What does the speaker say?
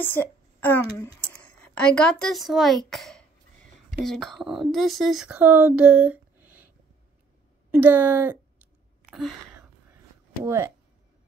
I got this, like, is it called? This is called the what?